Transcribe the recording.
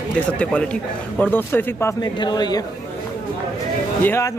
देख सकते हैं क्वालिटी। और दोस्तों इसी के पास में एक ढेर हो रही है, यह आज।